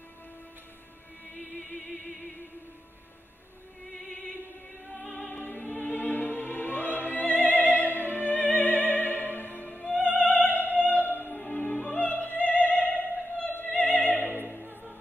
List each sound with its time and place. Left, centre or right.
4.8 s music: centre
5.6 s music: left
9.7 s music: centre
9.9 s opera: left
11.5 s music: left
14.0 s opera: left